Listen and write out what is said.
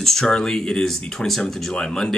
It's Charlie. It is the 27th of July, Monday.